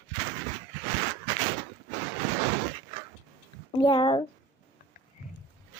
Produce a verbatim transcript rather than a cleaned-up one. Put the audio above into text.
Ya.